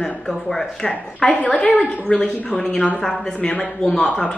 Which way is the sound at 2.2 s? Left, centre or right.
Centre.